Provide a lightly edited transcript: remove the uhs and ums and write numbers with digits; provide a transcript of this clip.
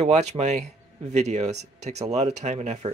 To watch my videos. It takes a lot of time and effort.